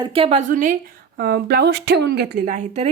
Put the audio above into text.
हलक्या बाजूने ब्लाऊज ठेवून घेतलेला आहे. तर.